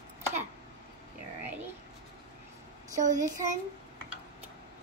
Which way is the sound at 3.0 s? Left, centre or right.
Right.